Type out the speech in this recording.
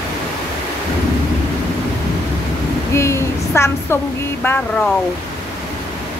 Samsung G3 Pro.